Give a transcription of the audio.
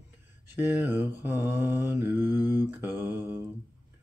Shel Chanukah.